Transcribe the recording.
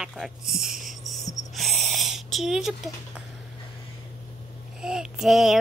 Backwards. To the book. There.